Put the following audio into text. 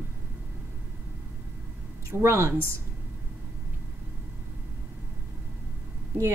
Runs. Yeah.